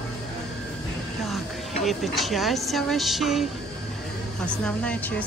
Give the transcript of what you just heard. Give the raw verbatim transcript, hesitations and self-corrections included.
Так, это часть овощей. Основная часть.